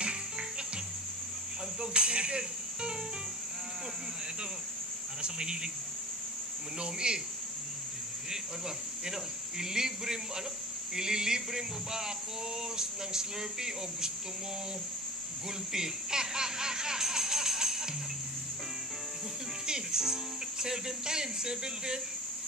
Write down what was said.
Ang dog chicken. Ito, para sa mahilig. Nomi. Hindi. Ano ba? Ilibre mo, ano? Ililibre mo ba ako ng Slurpee o gusto mo gulpi? Gulpi. Seven times, seven bed.